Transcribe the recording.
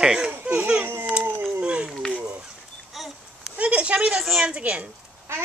Cake. Look at, show me those hands again.